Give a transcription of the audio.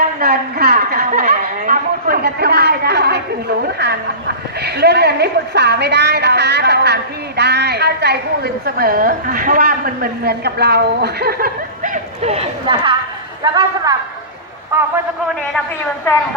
เงินค่ะ มาพูดคุยกันไม่ได้นะคะ ทำไมถึงรู้ทัน เรื่องเงินนี่ปรึกษาไม่ได้นะคะสถานที่ได้ เข้าใจผู้อื่นเสมอ เพราะว่ามันเหมือนกับเรา นะคะ แล้วก็สำหรับ เมื่อสักครู่นี้นะพี่วุ้นเส้น